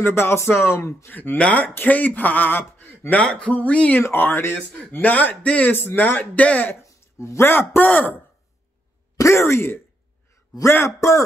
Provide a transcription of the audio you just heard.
About some not K-pop, not Korean artists, not this, not that. Rapper. Period. Rapper.